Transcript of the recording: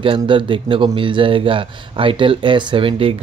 के अंदर देखने को मिल जाएगा। Itel A70।